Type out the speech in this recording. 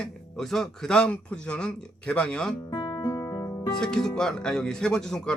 여기서 그 다음 포지션은 개방현 새끼손가락, 아니 여기 세 번째 손가락.